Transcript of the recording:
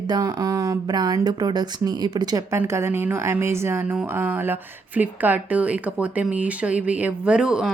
Brand ప్రొడక్ట్స్ని ఇప్పుడు చెప్పాను కదా నేను, అమెజాను, అలా ఫ్లిప్కార్ట్, ఇకపోతే మీషో, ఇవి ఎవ్వరు.